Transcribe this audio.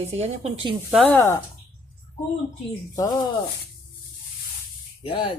Ayan yung kuntsinta. Kuntsinta. Yan.